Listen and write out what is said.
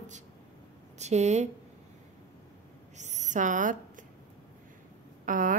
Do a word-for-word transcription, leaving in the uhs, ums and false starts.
छः, सात, आठ।